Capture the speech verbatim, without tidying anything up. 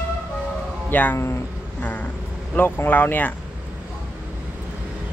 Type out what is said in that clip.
อย่าง โลกของเราเนี่ย